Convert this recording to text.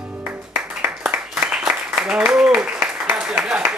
¡Bravo! Gracias, gracias.